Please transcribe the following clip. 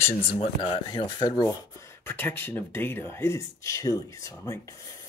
And whatnot, you know, federal protection of data. It is chilly, so I might.